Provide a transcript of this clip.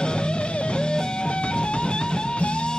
(no speech)